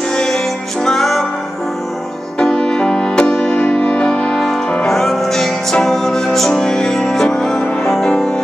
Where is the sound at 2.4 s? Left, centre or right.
Centre.